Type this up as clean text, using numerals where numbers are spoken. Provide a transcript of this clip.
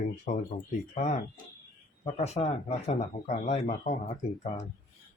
โซนของปีกข้าง แล้วก็สร้างลักษณะของการไล่มาเข้าหากึ่งกลาง